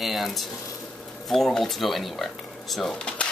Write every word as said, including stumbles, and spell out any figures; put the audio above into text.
And vulnerable to go anywhere. So.